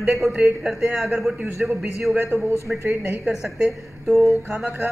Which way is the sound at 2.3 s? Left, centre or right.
Right.